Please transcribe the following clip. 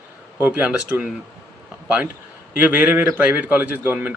Hope you understood point. ఇక వేరే వేరే private colleges, government.